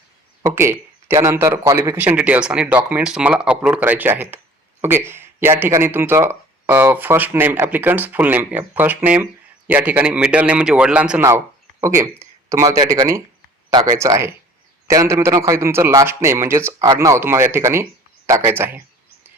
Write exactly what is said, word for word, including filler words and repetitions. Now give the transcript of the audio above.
Okay. त्यानंतर qualification details आणि documents तुम्हाला अपलोड करायचे आहेत. ओके. या ठिकाणी तुमचं first name, applicants full name, first name, या ठिकाणी मिडल नेम म्हणजे वडिलांचं नाव, ओके, तुम्हाला त्या ठिकाणी टाकायचं आहे. त्यानंतर मित्रांनो, खाली तुमचं लास्ट नेम म्हणजेच आडनाव तुम्हाला या ठिकाणी टाकायचं आहे.